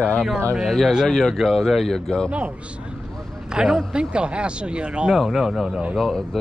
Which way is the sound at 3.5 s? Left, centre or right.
Centre.